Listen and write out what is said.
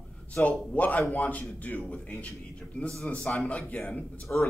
So what I want you to do with ancient Egypt, and this is an assignment again, it's early.